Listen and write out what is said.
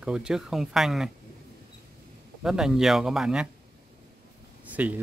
Cầu trước không phanh này. Rất là nhiều các bạn nhé. Xỉ.